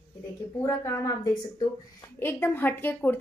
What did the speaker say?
ये देखिए पूरा काम आप देख सकते हो, एकदम हटके कुर्ती।